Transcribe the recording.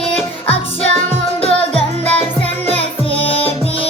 Akşam oldu göndersene sevdiğimi.